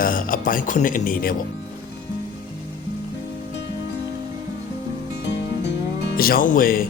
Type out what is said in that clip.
အပိုင်း9အနေနဲ့ပေါ့။အရောင်းအဝယ်။